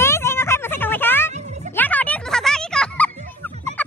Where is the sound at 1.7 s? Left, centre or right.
Centre.